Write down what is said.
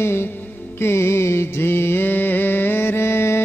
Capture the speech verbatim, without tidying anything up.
कीजिए रे।